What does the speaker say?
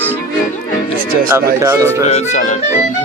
It's just like Avocado dressing. Salad.